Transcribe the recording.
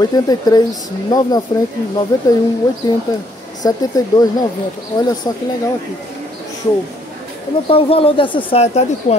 83, 9 na frente, 91, 80, 72, 90. Olha só que legal aqui. Show. Meu pai, o valor dessa saia tá de quanto?